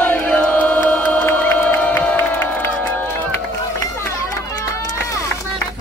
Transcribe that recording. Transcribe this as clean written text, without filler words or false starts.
You.